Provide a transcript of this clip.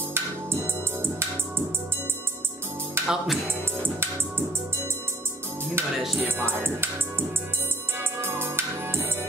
Oh. You know that shit fire.